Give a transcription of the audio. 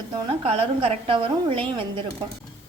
கொடுத்தோன்னா கலரும் கரெக்டாக வரும், உள்ளேயும் வெந்திருக்கும்.